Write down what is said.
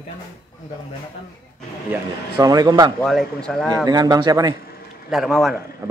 Kan menggalang dana kan. Iya. Assalamualaikum Bang. Waalaikumsalam. Ya, dengan Bang siapa nih? Darmawan.